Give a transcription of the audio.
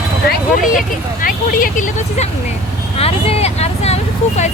আঁই ঘড়িয়ে কিল্লাই ধরছি জানন নে? আঁরে যে আঁর ফুফায়।